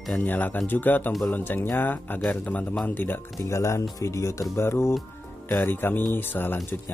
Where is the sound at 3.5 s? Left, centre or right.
Left.